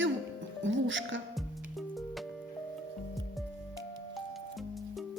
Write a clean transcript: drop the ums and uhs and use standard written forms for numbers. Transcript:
Вушка.